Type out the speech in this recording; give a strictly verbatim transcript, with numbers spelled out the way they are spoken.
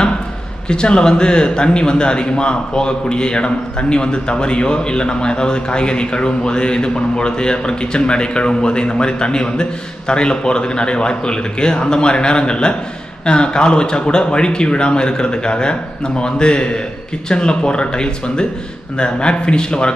கிச்சனில் வந்து தண்ணி வந்து அதிகமாக போகக்கூடிய இடம், தண்ணி வந்து தவறியோ இல்லை நம்ம ஏதாவது காய்கறி கழுவும் போது இது பண்ணும்பொழுது அப்புறம் கிச்சன் மேடை கழுவும் போது இந்த மாதிரி தண்ணி வந்து தரையில் போகிறதுக்கு நிறைய வாய்ப்புகள் இருக்குது. அந்த மாதிரி நேரங்களில் கால் வச்சா கூட வழுக்கி விடாமல் இருக்கிறதுக்காக நம்ம வந்து கிச்சனில் போடுற டைல்ஸ் வந்து அந்த மேட் ஃபினிஷில் வர.